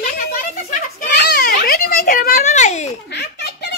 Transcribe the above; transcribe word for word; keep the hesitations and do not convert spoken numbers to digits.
বেটি মাইকে মারবা নাই। হাত।